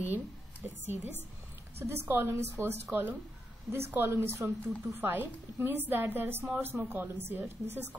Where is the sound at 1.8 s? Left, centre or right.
Right.